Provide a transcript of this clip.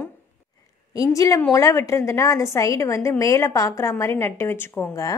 இஞ்சியில் முளை விட்டுருந்துன்னா அந்த சைடு வந்து மேலே பார்க்குற மாதிரி நட்டு வச்சுக்கோங்க.